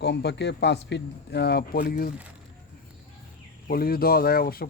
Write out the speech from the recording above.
কমপক্ষে 5 ফিট পলি দেওয়া যায় অবশ্য।